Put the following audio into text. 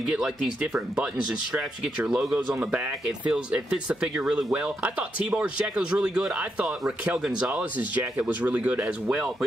You get like these different buttons and straps. You get your logos on the back. It fits the figure really well. I thought T-Bar's jacket was really good. I thought Raquel Gonzalez's jacket was really good as well. We